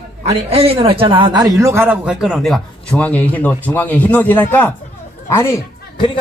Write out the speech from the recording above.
아니, 애니 누나 있잖아. 나는 일로 가라고 갈 거는 내가 중앙에 흰 옷, 중앙에 흰 옷이랄까? 아니, 그러니까.